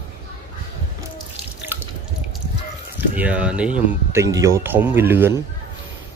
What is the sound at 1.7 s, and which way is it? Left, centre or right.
Drip, centre.